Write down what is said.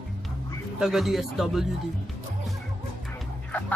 Taga DSWD.